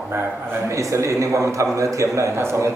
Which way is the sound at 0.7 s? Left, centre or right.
Right.